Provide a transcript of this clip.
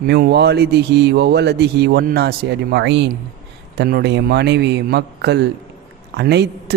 மின் வாலிதிஹி வவலதிஹி வன்னாசி அஜ்மஈன், தன்னுடைய மனைவி, மக்கள் அனைத்து.